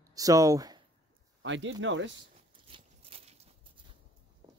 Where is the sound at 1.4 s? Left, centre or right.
Right.